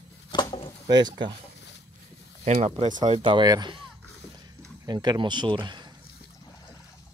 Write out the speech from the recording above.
Pesca en la presa de Tavera. En qué hermosura.